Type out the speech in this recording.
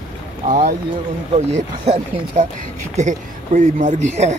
आज उनको ये पता नहीं था कि कोई मर गया है।